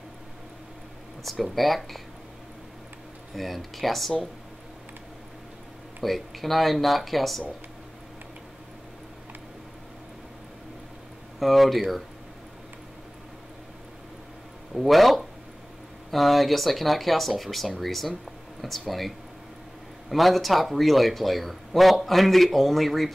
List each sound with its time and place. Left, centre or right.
1.2 s speech: centre
3.3 s speech: centre
6.0 s speech: centre
11.3 s speech: centre
14.7 s speech: centre